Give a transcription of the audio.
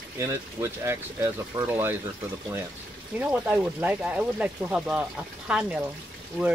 in it, which acts as a fertilizer for the plants. You know what I would like? I would like to have a panel where